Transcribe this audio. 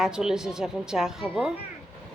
চলে এসেছে, এখন চা খাবো।